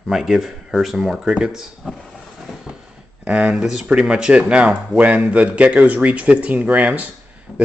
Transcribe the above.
Might give her some more crickets. And this is pretty much it. Now, when the geckos reach 15 grams,